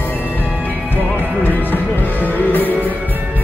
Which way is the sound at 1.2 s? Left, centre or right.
Left.